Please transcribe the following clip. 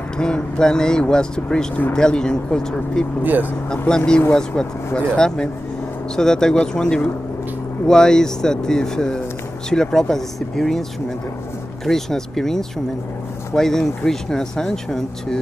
Came. Plan A was to preach to intelligent, cultured people. Yes. And plan B was what happened. So that I was wondering, why is that if Srila Prabhupada is the pure instrument, Krishna's pure instrument, why didn't Krishna sanction to